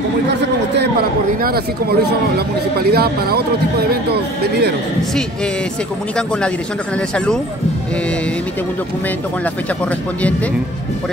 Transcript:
Comunicarse con ustedes para coordinar, así como lo hizo la municipalidad, para otro tipo de eventos venideros. Sí, se comunican con la Dirección Regional de Salud, emiten un documento con la fecha correspondiente. Por